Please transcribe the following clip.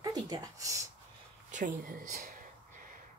Adidas trainers.